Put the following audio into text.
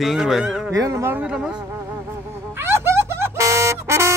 Sí, güey. Mira nomás, mira nomás.